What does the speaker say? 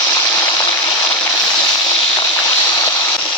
(no speech)